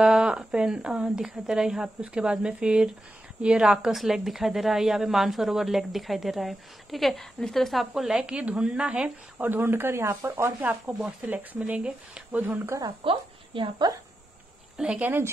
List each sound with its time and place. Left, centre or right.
0.0 s a woman's voice: centre
9.4 s speech: right
10.6 s speech: right
14.8 s a woman's voice: centre